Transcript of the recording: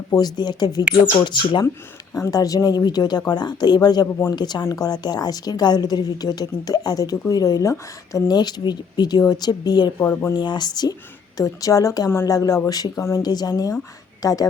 Pose দিয়ে একটা video করছিলাম, তার জন্য এই ভিডিওটা করা। তো এবার যাবো বোনকে চান করাতে। আর আজকের গায়ে হলুদের ভিডিওটা কিন্তু এতটুকুই রইলো। তো নেক্সট ভিডিও হচ্ছে বিয়ের পর্ব নিয়ে আসছি। তো চলো, কেমন লাগলো অবশ্যই কমেন্টে জানিও। টাটা।